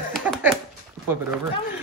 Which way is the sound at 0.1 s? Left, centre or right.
Centre.